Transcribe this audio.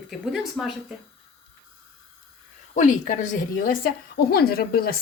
Будемо смажити. Олійка розігрілася, огонь зробила.